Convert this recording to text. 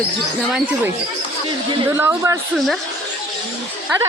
ನಮ್ಮ ಅಂಚು ಪೋಯ್. ಇದು ಲವ್ ಬರ್ಡ್ಸ್ ಅದ.